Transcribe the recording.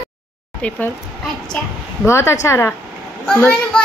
Paper? अच्छा. बहुत अच्छा रहा.